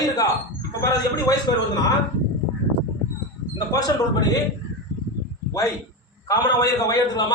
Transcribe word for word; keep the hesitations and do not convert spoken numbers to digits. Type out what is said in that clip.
இருக்கா? இப்போ பாரு, அது எப்படி ஒய் ஸ்கொயர் வருதுன்னா, இந்த கோஷன்ட் ரூல் படி ஒய் காமனா ஒய் இருக்கா? ஒய் எடுத்துக்கலாமா?